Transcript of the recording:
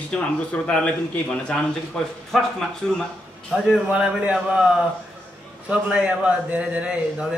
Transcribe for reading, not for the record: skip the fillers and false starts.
हाम्रो श्रोताहरूलाई पनि केही भन्न चाहनुहुन्छ कि फर्स्टमा सुरुमा? हजुर, मलाई पनि अब सबलाई अब धेरै धेरै धन्यवाद।